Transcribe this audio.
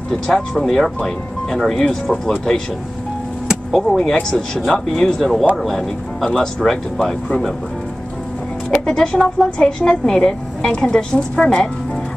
Detach from the airplane and are used for flotation. Overwing exits should not be used in a water landing unless directed by a crew member. If additional flotation is needed and conditions permit,